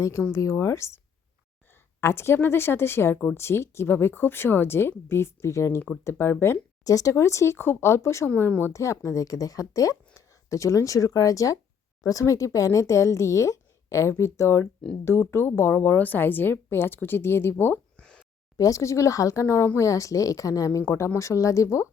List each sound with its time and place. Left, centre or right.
0.0 s a woman's voice: left
2.0 s a woman's voice: left
6.8 s speech: left
8.4 s a woman's voice: left
8.7 s a woman's voice: left
17.9 s a sound: centre
18.5 s speech: left